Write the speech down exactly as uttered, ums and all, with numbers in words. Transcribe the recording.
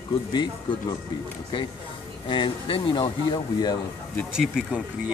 Could be, could not be, okay? And then, you know, here we have the typical creation.